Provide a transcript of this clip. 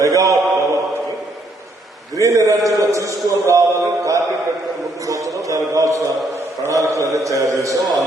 Megawatt power green ఎనర్జీలో తీసుకొని రావాలని టార్గెట్ పెట్టుకుని ముందుకు పోతున్నాం. దానికి కావాల్సిన ప్రణాళికలన్నీ తయారు చేసాం.